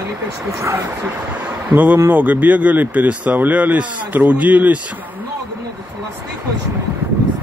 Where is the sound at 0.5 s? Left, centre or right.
Right.